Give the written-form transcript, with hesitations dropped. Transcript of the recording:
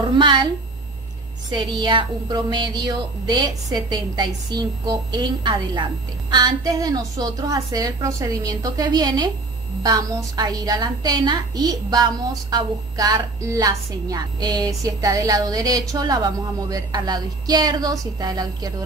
Normal sería un promedio de 75 en adelante. Antes de nosotros hacer el procedimiento que viene, vamos a ir a la antena y vamos a buscar la señal. Si está del lado derecho, la vamos a mover al lado izquierdo. Si está del lado izquierdo,